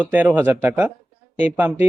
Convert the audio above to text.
13,000 টাকা। এই পাম্পটি।